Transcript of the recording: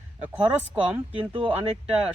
খরচ কম কিন্তু অনেকটা।